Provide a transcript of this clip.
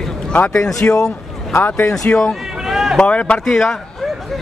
Atención, atención, va a haber partida.